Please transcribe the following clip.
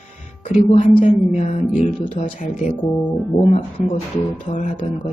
그리고 한 잔이면 일도 더 잘 되고 몸 아픈 것도 덜 하던.